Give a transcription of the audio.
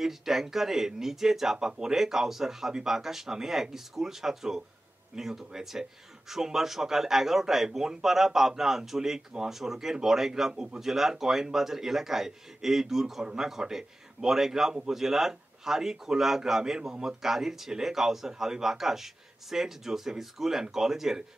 ট্যাঙ্কারে নিচে চাপা পড়ে কাউসার হাবিব আকাশ নামে এক স্কুল ছাত্র নিহত হয়েছে। সোমবার সকাল 11টায় বনপাড়া পাবনা আঞ্চলিক মহাসড়কের বড়াইগ্রাম উপজেলার কয়েনবাজার এলাকায় এই দুর্ঘটনা ঘটে। বড়াইগ্রাম উপজেলার হাড়িখোলা গ্রামের মোহাম্মদ কারির ছেলে Kawsar Habib Akash Saint Joseph school and কলেজের